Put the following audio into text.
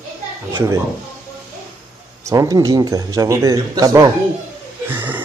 Deixa eu ver. Só um pinguinho, cara. Já vou ver. Tá bom.